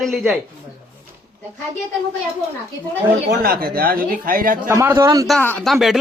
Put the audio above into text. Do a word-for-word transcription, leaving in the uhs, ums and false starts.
લઈ જાય. કોણ કોણ નાખે છે? આ સુધી ખાઈ રહ્યા છે. તમારા છોરાને ત્યાં ત્યાં બેઠેલો.